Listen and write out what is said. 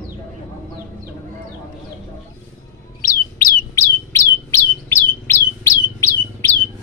(no speech)